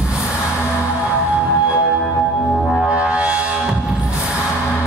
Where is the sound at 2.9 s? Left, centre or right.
Centre.